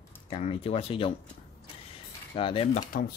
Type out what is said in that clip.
Cần này chưa qua sử dụng. Rồi để em đọc thông.